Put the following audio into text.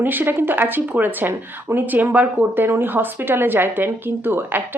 উনি সেটা কিন্তু অ্যাচিভ করেছেন। উনি চেম্বার করতেন, উনি হসপিটালে যাইতেন, কিন্তু একটা